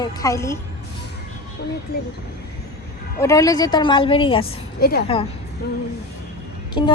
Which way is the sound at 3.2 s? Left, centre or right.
Centre.